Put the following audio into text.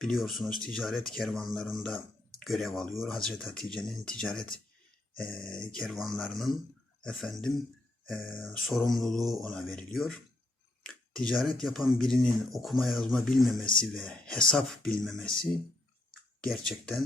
Biliyorsunuz ticaret kervanlarında görev alıyor. Hazreti Hatice'nin ticaret kervanlarının efendim sorumluluğu ona veriliyor. Ticaret yapan birinin okuma yazma bilmemesi ve hesap bilmemesi gerçekten